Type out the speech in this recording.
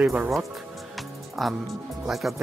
Baroque, like a